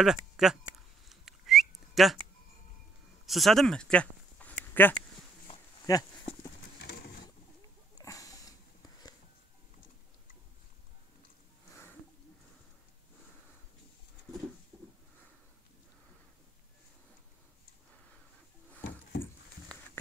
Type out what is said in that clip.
Gel be, gel. Gel. Susadın mı? Gel. Gel. Gel.